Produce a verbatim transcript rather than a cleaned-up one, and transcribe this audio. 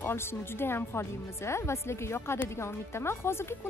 Olishini juda ham xohlaymiz va sizlarga yoqadi degan umiddaman. Hozirgi.